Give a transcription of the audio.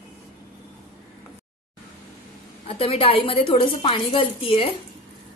आता मी डाळीमध्ये थोडंसं पाणी घालतीये.